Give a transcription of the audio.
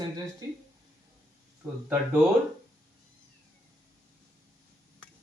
সেন্টেন্সটি। তো the door.